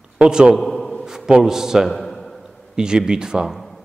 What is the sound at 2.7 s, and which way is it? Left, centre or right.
Speech, centre.